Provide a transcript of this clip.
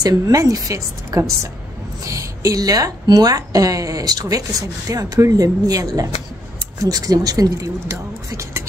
Se manifeste comme ça. Et là, moi, je trouvais que ça goûtait un peu le miel. Donc, excusez-moi, je fais une vidéo d'or, fait qu'il y a des